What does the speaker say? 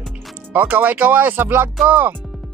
Oh, kaway-kaway sa vlog ko.